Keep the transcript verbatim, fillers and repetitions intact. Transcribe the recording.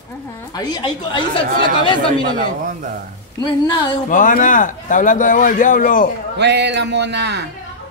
Ahí, ahí, ahí saltó la cabeza, míreme. No es nada, dejo. Mona, está hablando de vos el diablo. Huela, mona.